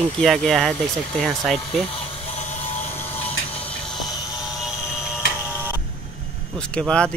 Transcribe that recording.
किया गया है, देख सकते हैं साइड पे। उसके बाद।